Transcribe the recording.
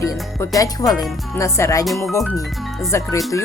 По 5 хвилин на середньому вогні з закритою.